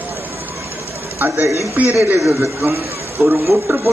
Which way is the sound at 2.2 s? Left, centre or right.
Right.